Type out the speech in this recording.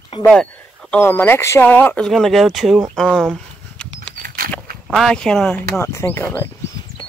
But my next shout out is going to go to, why can't I not think of it?